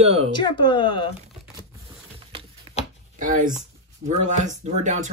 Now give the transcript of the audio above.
Go. Champa. Guys, we're down to